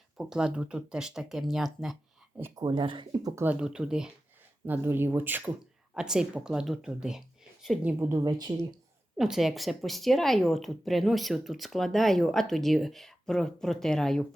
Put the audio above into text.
Покладу тут теж таке м'ятне колір і покладу туди на долівочку, а цей покладу туди. Сьогодні буду ввечері. Ну, це як все постираю, отут приносю, тут складаю, а тоді протираю.